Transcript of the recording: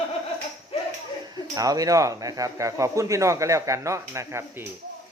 เอาพี่น้องนะครับก็ขอบคุณพี่น้องกันแล้วกันเนาะนะครับที่